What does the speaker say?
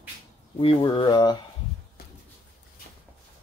We were